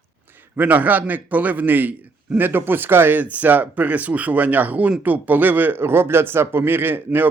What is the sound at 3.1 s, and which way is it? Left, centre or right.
Speech, right.